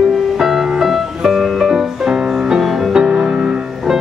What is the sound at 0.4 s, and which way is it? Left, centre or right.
Music, centre.